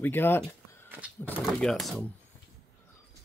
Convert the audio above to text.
Looks like we got some.